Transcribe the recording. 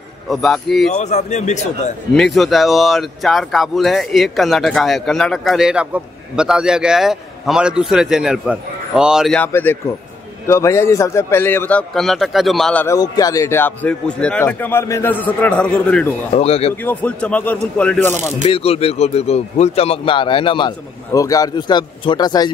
और बाकी साथ में मिक्स होता है, मिक्स होता है। और 4 काबुल है, 1 कर्नाटका है। कर्नाटक का रेट आपको बता दिया गया है हमारे दूसरे चैनल पर। और यहाँ पे देखो तो भैया जी सबसे पहले ये बताओ कर्नाटक का जो माल आ रहा है वो क्या रेट है, आपसे भी पूछ लेता हूँ। कर्नाटक का माल मेरे से 1700-1800 रुपये रेट होगा। ओके ओके, क्योंकि वो फुल चमक और फुल क्वालिटी वाला माल। बिल्कुल बिल्कुल बिल्कुल, फुल चमक में आ रहा है ना माल। ओके, और उसका छोटा साइज।